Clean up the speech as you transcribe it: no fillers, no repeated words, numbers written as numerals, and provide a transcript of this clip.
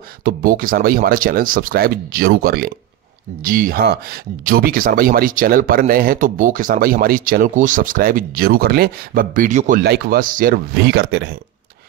तो वो किसान भाई हमारा चैनल सब्सक्राइब जरूर कर लें। जी हाँ, जो भी किसान भाई हमारी चैनल पर नए हैं तो वो किसान भाई हमारी चैनल को सब्सक्राइब जरूर कर लें व वीडियो को लाइक व शेयर भी करते रहें।